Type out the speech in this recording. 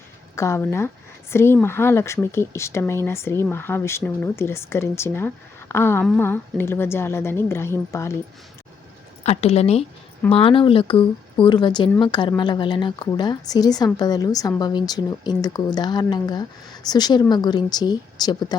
కావున శ్రీ మహాలక్ష్మికి ఇష్టమైన శ్రీ మహావిష్ణువును తిరస్కరించిన ఆ అమ్మ నిలువజాలదని గ్రహింపాలి. అటులనే మానవులకు పూర్వజన్మ కర్మల వలన కూడా సిరి సంపదలు సంభవించును. ఇందుకు ఉదాహరణంగా సుశర్మ గురించి చెబుతారు.